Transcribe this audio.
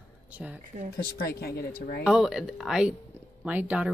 Check. Because she probably can't get it to write. Oh, my daughter.